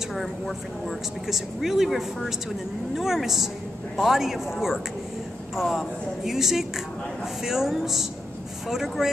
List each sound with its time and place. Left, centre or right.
0.1 s speech: centre